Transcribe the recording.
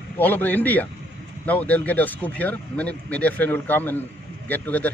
All over India. Now they'll get a scope here. Many media friends will come and get together.